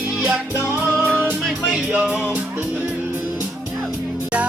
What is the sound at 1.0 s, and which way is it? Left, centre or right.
Music, right.